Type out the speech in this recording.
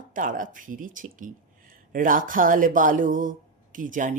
তারা ফিরিছে কি? রাখাল বালক কি জানি।